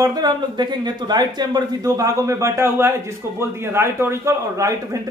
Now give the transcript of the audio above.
Further हम लोग देखेंगे तो राइट चैम्बर भी दो भागों में बटा हुआ है, जिसको बोल दिए राइट ऑरिकल और राइट वेंट्रिकल।